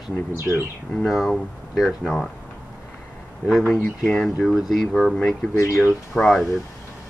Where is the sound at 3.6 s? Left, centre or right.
Centre.